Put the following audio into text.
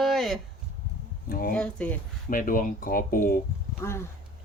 ย อ๋อ จังสิ แม่ดวงขอปู่ อ่า